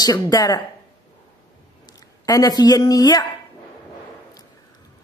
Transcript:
غداره. أنا فيا النية.